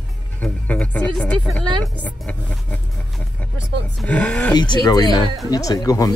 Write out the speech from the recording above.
See, just different lengths. Responsible. Eat it, Rowena. Eat it. Go on.